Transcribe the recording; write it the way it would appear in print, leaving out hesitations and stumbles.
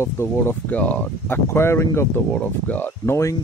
Of the Word of God, acquiring of the Word of God, knowing.